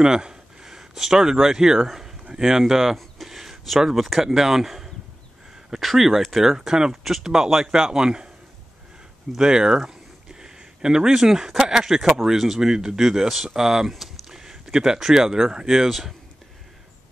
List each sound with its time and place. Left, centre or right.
0.0 s speech: centre
9.4 s speech: centre